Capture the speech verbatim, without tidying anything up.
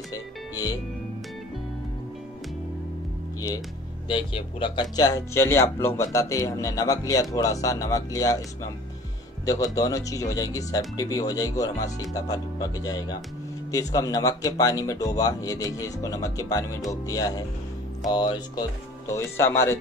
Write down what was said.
से। ये ये देखिए पूरा कच्चा है। चलिए आप लोग बताते हैं। हमने नमक लिया, थोड़ा सा नमक लिया, इसमें हम देखो दोनों चीज़ हो जाएंगी, सेफ्टी भी हो जाएगी और हमारा सीताफल पक जाएगा। तो इसको हम नमक के पानी में डोबा, ये देखिए इसको नमक के पानी में डोब दिया है। और इसको तो इससे हमारे।